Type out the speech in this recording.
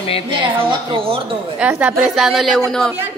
Mira, otro gordo, ve. Hasta prestándole uno.